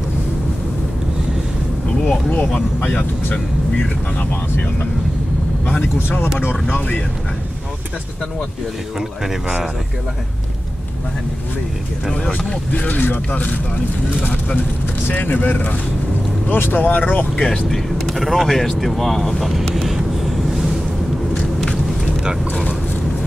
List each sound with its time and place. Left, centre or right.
2.0 s speech: left
9.2 s speech: centre
12.7 s speech: left
16.4 s speech: left
16.8 s speech: left
17.6 s speech: centre
19.9 s wind noise: centre